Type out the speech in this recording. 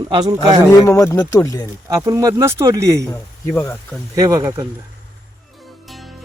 अजून काय अजून ही हवंय? मधनं तोडली आणि आपण मधनच तोडली आहे ही. ही बघा कंद. हे बघा कंद.